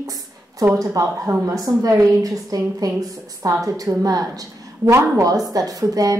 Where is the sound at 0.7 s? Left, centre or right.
Right.